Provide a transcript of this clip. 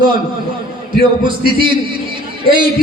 প্রিয় উপস্থিতি, এই।